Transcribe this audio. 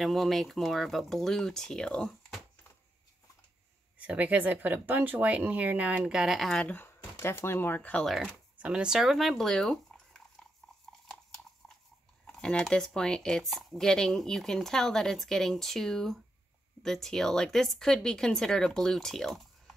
And we'll make more of a blue teal. So because I put a bunch of white in here, now I've got to add definitely more color. So I'm going to start with my blue. And at this point, you can tell that it's getting to the teal. Like this could be considered a blue teal.